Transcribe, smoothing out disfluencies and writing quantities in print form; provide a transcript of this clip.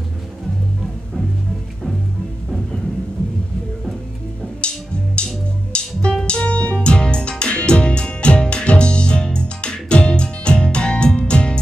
(no speech)